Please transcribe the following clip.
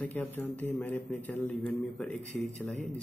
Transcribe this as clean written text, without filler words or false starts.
कि आप जानते हैं, मैंने अपने चैनल यूएनमी पर एक सीरीज चलाई है।